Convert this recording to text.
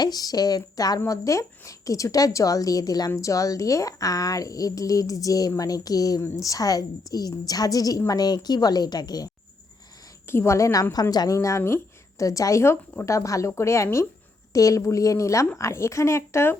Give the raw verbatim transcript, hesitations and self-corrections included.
সে তার মধ্যে কিছুটা জল দিয়ে দিলাম। জল দিয়ে আর ইডলির যে মানে কি ঝাঁঝরি, মানে কি বলে এটাকে, কি বলে নাম ফাম জানি না আমি, তো যাই হোক ওটা ভালো করে আমি তেল বুলিয়ে নিলাম। আর এখানে একটা।